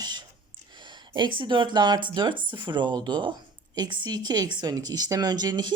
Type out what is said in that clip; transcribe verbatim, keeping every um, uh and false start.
Eksi dört ile artı dört sıfır oldu. Eksi iki eksi on iki. İşlem önceliğini hiç